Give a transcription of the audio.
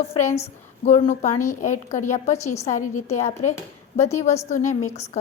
Friends, ગોળનું પાણી add કર્યા પછી સારી રીતે આપણે બધી વસ્તુને મિક્સ.